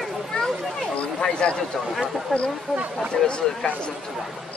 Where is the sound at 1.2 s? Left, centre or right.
Left.